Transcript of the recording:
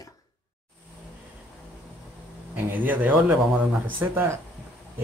En el día de hoy le vamos a dar una receta.